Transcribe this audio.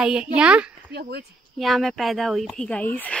यहाँ मैं पैदा हुई थी गाइस।